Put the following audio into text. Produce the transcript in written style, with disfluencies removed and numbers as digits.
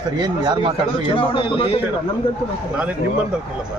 Sir, ಏನು ಯಾರು ಮಾತಾಡಿದ್ರು, ಏನು? ನಾನೇ ನಿಮ್ಮಂತಲ್ಲ ಸರ್.